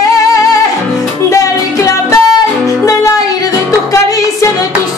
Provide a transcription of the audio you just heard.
Del clavel, del aire, de tus caricias, de tus